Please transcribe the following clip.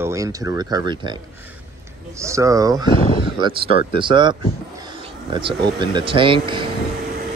Go into the recovery tank. So let's start this up. Let's open the tank.